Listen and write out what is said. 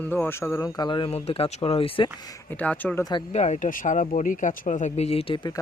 সুন্দর অসাধারণ কালারের মধ্যে কাজ করা হয়েছে। এটা আঁচলটা থাকবে আর এটা সারা বডি কাজ করা থাকবে, এই টাইপের।